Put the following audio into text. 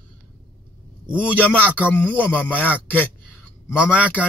Huyu jamaa akamuua mama yake. Mama yake.